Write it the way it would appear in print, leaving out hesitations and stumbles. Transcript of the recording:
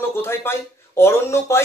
কোথায় পাই? অরণ্য পাই।